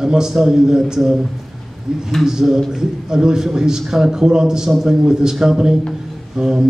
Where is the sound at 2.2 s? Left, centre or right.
Centre.